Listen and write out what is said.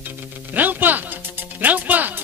Trampa, trampa.